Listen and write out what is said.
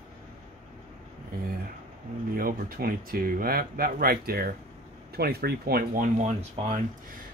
Yeah, we'll be over 22. That right there. 23.11 is fine.